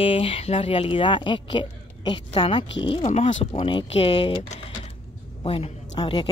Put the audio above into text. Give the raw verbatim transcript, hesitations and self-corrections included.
Eh, la realidad es que están aquí. Vamos a suponer que, bueno, habría que